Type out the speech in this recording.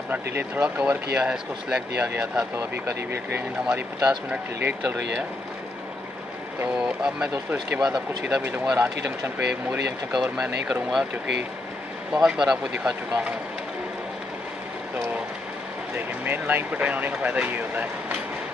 अपना डिले थोड़ा कवर किया है, इसको स्लैक दिया गया था। तो अभी करीब ये ट्रेन हमारी 50 मिनट लेट चल रही है। तो अब मैं दोस्तों इसके बाद आपको सीधा मिलूँगा रांची जंक्शन पे। मोरी जंक्शन कवर मैं नहीं करूँगा क्योंकि बहुत बार आपको दिखा चुका हूँ। तो देखिए मेन लाइन पर ट्रेन होने का फ़ायदा ये होता है।